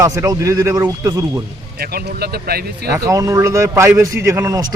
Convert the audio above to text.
সেটাও ধীরে ধীরে এবারে উঠতে শুরু করবে। অ্যাকাউন্ট হোল্ডারদের প্রাইভেসি। অ্যাকাউন্ট হোল্ডারদের প্রাইভেসি যেখানে নষ্ট।